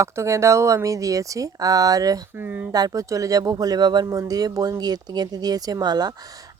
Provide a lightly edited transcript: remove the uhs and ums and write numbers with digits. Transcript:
রক্তগেঁদাও আমি দিয়েছি। আর তারপর চলে যাব ভোলে বাবার মন্দিরে। বোন গেঁথে দিয়েছে মালা।